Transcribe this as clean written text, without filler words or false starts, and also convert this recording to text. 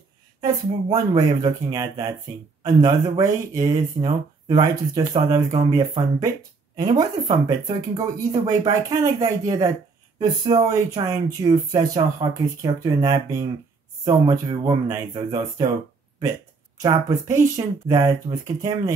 That's one way of looking at that scene. Another way is, you know, the writers just thought that was going to be a fun bit. And it was a fun bit, so it can go either way, but I kind of like the idea that they're slowly trying to flesh out Hawkeye's character and not being so much of a womanizer, though still a bit. Trapper's patient that was contaminated.